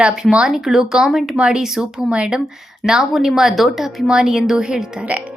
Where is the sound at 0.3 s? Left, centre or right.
Centre.